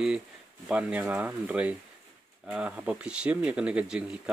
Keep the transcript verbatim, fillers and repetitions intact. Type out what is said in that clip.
Ban yang ndrei haba phishim ya kane ka jing hika.